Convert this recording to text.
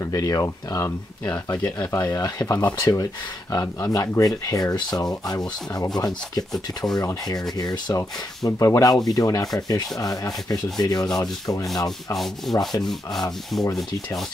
Video. Yeah, if I'm up to it. I'm not great at hair, so I will go ahead and skip the tutorial on hair here. So, but what I will be doing after I finish this video is I'll just go in and I'll rough in more of the details.